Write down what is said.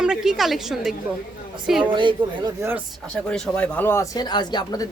আমরা কি কালেকশন দেখব? আসসালামু আলাইকুম, হ্যালো ভিউয়ার্স, আশা করি সবাই ভালো আছেন। আজকে আপনাদের